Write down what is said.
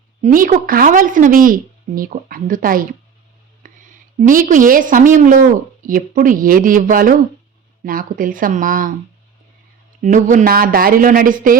నీకు కావలసినవి నీకు అందుతాయి. నీకు ఏ సమయంలో ఎప్పుడు ఏది ఇవ్వాలో నాకు తెలుసమ్మా. నువ్వు నా దారిలో నడిస్తే.